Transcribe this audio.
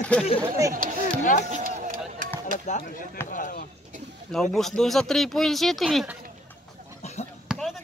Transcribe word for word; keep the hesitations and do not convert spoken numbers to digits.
Naubos doon sa three point shooting eh.